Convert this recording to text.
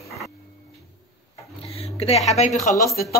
كده يا حبايبي خلصت.